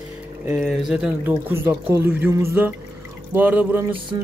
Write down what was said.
Zaten 9 dakika oldu videomuzda. Bu arada buranın.